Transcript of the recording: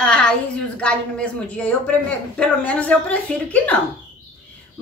A raiz e os galhos no mesmo dia. Pelo menos eu prefiro que não.